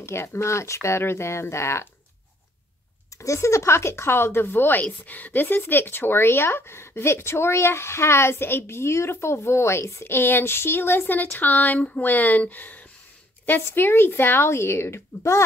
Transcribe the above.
Get much better than that. This is a pocket called The Voice. This is Victoria. Victoria has a beautiful voice, and she lives in a time when that's very valued, but